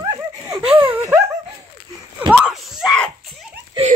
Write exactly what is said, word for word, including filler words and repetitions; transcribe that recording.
Oh shit!